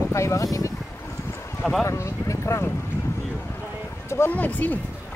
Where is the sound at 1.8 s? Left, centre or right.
Left.